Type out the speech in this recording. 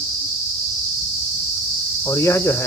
और यह जो है।